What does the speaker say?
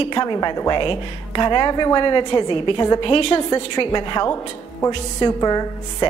Keep coming, by the way, got everyone in a tizzy because the patients this treatment helped were super sick.